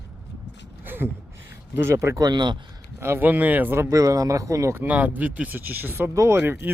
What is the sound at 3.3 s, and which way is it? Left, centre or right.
Speech, right.